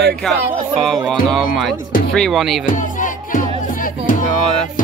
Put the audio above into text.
4-1, oh my, 3-1 even. Oh,